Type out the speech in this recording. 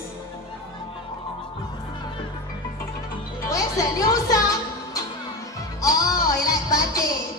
Where's the new song? Oh, you like bad day?